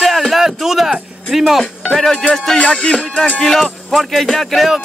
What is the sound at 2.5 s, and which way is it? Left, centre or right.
Speech, left.